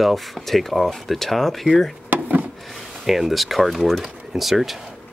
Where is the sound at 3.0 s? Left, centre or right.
Centre.